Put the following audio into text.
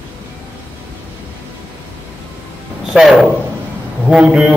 So, who do you